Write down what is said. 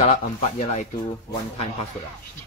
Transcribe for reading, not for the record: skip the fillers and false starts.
Cara empat ialah itu one time password lah.